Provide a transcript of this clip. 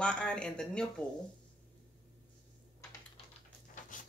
Line and the nipple.